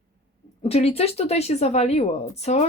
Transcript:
Czyli coś tutaj się zawaliło, coś.